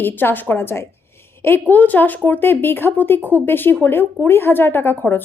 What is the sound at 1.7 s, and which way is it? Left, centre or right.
Speech, left.